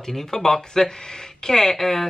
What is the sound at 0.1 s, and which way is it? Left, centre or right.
Speech, centre.